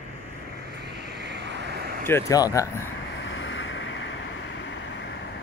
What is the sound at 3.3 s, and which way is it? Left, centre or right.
Vehicle, left.